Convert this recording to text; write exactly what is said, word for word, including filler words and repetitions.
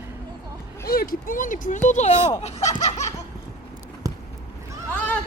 오늘 기쁨 언니 불도저야.